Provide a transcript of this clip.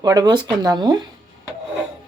వడబోసుకుందాము.